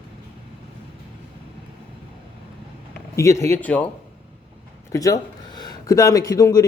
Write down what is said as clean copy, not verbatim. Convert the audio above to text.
이게 되겠죠. 그죠? 그 다음에 기둥 그림.